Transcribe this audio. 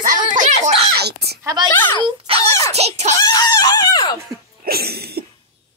I don't play Fortnite. How about you? I watch TikTok.